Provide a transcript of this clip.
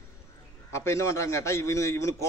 அப்போ என்ன பண்ணுறாங்க கேட்டால், இவனுக்கு.